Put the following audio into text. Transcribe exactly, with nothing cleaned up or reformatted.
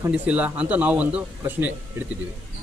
ಖಂಡಿಸಿಲ್ಲ ಅಂತ ನಾವು ಒಂದು ಪ್ರಶ್ನೆ ಇಡ್ತಿದ್ದೀವಿ.